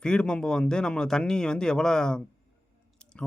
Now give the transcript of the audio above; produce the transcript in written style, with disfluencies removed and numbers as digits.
Feed pump வந்து நம்ம தண்ணி வந்து எவ்வளோ.